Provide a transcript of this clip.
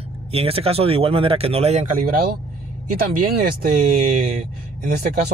Y en este caso de igual manera que no la hayan calibrado. Y también en este caso.